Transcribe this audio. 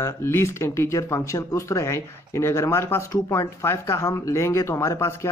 Least integer function उस तरह है, यानी अगर हमारे पास 2.5 का हम लेंगे तो हमारे पास क्या